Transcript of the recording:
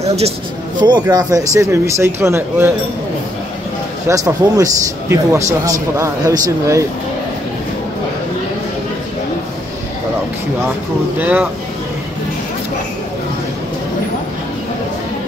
I'll just photograph it, it saves me recycling it. So that's for homeless people or something like that, housing, right? Got a little QR code there.